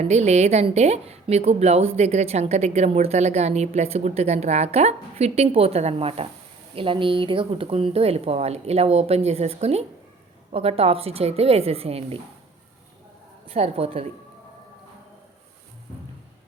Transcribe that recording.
లేదంటే మీకు బ్లౌజ్ దగ్గర చంక దగ్గర ముడతలు కానీ ప్లస్ గుర్తు కానీ రాక ఫిట్టింగ్ పోతుంది అనమాట. ఇలా నీట్గా కుట్టుకుంటూ వెళ్ళిపోవాలి. ఇలా ఓపెన్ చేసేసుకుని ఒక టాప్ స్టిచ్ అయితే వేసేసేయండి, సరిపోతుంది.